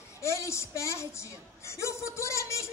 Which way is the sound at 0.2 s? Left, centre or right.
Left.